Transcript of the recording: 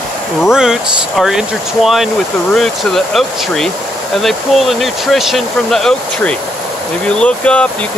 Roots are intertwined with the roots of the oak tree, and they pull the nutrition from the oak tree. If you look up, you can